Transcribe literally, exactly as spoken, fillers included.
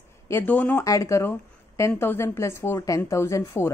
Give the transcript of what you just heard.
ये दोनों ऐड करो, ten thousand plus four ten thousand four.